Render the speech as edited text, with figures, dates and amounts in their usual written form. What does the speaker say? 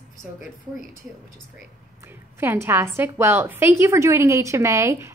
so good for you too, which is great. Fantastic. Well, thank you for joining HMA.